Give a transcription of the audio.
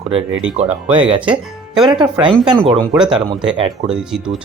করে রেডি করা হয়ে গেছে। এবার একটা ফ্রাইং প্যান গরম করে তার মধ্যে অ্যাড করে দিচ্ছি 2